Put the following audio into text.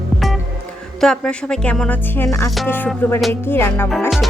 তো আপনারা সবাই কেমন আছেন? আজকে শুক্রবারে কি রান্না বান্না সেটা।